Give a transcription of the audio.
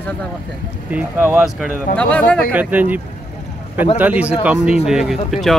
ठीक। आवाज खड़े। कहते हैं जी 45 से कम नहीं देंगे, 50।